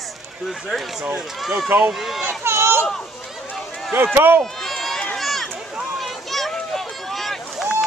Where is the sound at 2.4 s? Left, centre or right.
Right.